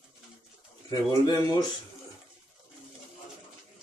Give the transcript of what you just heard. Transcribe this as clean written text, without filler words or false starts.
Revolvemos.